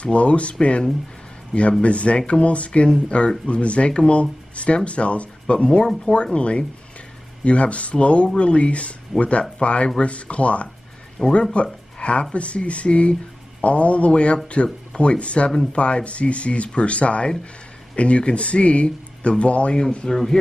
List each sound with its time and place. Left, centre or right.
0.0 s speech: left
11.2 s speech: left
20.1 s speech: centre